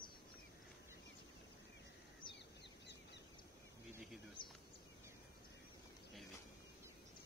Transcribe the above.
ये देखिए दोस्तों, ये देखिए।